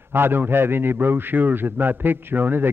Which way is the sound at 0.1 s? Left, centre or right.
Right.